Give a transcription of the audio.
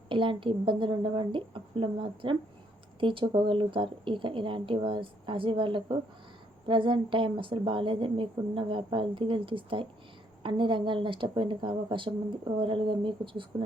ఎలాంటి ఇబ్బందులు ఉండవండి. అప్పులు మాత్రం తీర్చుకోగలుగుతారు. ఇక ఇలాంటి రాశి వాళ్ళకు ప్రజెంట్ టైం అసలు బాగాలేదు. మీకున్న వ్యాపారాలు దిగులు తీస్తాయి. అన్ని రంగాలు నష్టపోయేందుకు అవకాశం ఉంది. ఓవరాల్గా మీకు చూసుకున్న.